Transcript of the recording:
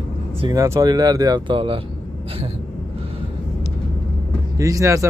Signal solinglar deyapti ular. Hech narsa.